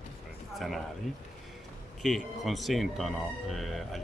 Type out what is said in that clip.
Tradizionali che consentono agli